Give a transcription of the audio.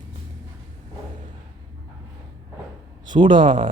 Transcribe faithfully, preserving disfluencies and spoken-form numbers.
சூடாக.